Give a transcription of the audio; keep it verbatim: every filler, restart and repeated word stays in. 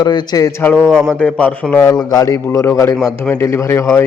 রয়েছে। এছাড়াও আমাদের পার্সোনাল গাড়ি, বোলেরো গাড়ির মাধ্যমে ডেলিভারি হয়।